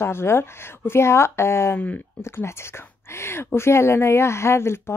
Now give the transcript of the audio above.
Chargeur، وفيها دوك نعطي لكم، وفيها لنايا هذا.